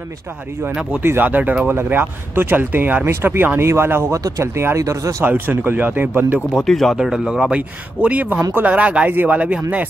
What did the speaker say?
Mister हरी जो है ना बहुत ही ज़्यादा डरा हुआ लग रहा है, तो चलते हैं यार, मिस्टर पी आने ही वाला होगा तो चलते हैं यार, इधर से साइड से निकल जाते हैं। बंदे को बहुत ही ज़्यादा डर लग रहा भाई। और ये हमको लग रहा है गाइस ये वाला भी हमने।